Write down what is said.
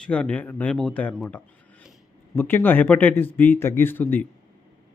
నయమవుతాయి అన్నమాట. ముఖ్యంగా hepatitis B తగ్గిస్తుంది.